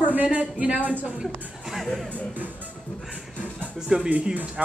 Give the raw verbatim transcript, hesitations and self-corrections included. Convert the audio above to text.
For a minute, you know, until we. It's gonna be a huge.